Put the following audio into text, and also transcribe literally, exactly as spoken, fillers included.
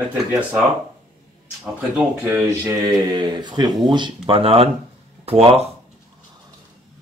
Mettez bien ça. Après donc, euh, j'ai fruits rouges, bananes, poires.